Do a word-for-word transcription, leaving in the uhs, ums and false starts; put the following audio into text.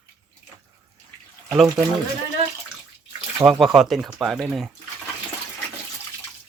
เอาลงตัวนี้ เลยเลย ระวังปลาคอเต้นเข้าปากได้เลย